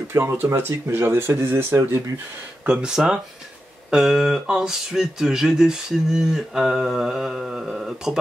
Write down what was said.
Plus en automatique, mais j'avais fait des essais au début comme ça. Ensuite, j'ai défini.